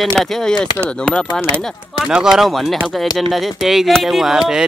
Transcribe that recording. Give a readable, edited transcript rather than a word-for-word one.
Agenda थियो यो यस्तो धुम्रपान होइन नगरौँ भन्ने खालको एजेन्डा थियो। त्यही दिन चाहिँ उहाँ फेरि।